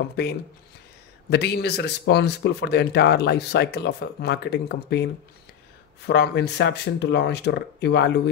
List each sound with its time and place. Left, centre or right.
0.2 s speech: left
6.0 s speech: left